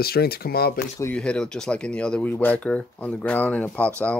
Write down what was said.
The string to come out, basically you hit it just like any other weed whacker on the ground and it pops out.